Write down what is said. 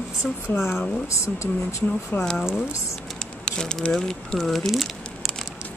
Some flowers, some dimensional flowers, which are really pretty.